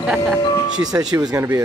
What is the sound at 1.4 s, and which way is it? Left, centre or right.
Speech, right.